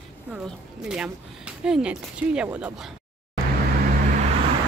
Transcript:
Non lo so, vediamo. E niente, ci vediamo dopo.